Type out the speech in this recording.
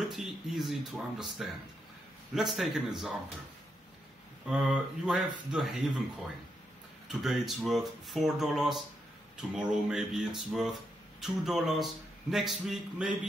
Pretty easy to understand. Let's take an example. You have the Havencoin. Today it's worth $4, tomorrow maybe it's worth $2, next week maybe